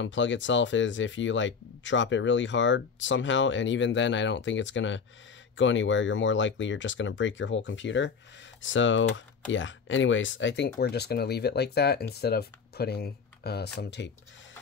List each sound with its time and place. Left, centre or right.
0.0 s speech: left